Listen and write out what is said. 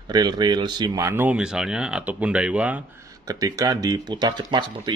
reel-reel Shimano misalnya ataupun Daiwa ketika diputar cepat seperti